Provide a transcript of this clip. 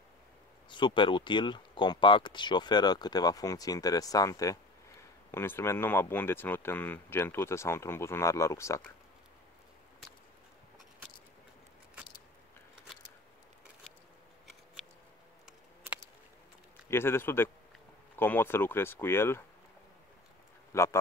Super util, compact și oferă câteva funcții interesante. Un instrument numai bun de ținut în gentuță sau într-un buzunar la rucsac. Este destul de comod să lucrezi cu el la